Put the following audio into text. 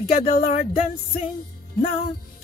Get the Lord dancing now.